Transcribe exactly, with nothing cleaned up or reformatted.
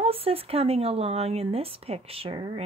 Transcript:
Else is coming along in this picture.